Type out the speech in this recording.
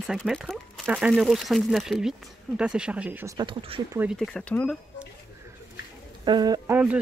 5 mètres, à 1,79 € les 8. Donc là c'est chargé, j'ose pas trop toucher pour éviter que ça tombe. En